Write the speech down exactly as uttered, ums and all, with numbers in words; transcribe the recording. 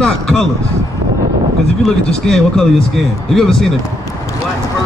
Not colors. Because if you look at your skin, what color your skin? Have you ever seen a black person?